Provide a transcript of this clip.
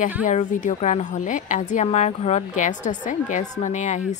আহি আৰু ভিডিঅ' কৰা নহ'লে। আজি আমাৰ ঘৰত গেষ্ট আছে, গেষ্ট মানে আহিছে।